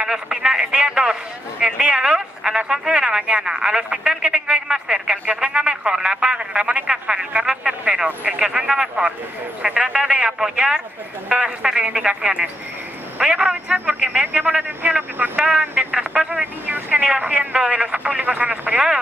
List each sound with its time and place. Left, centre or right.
0.0 s speech: centre
16.6 s speech: right
17.2 s speech: right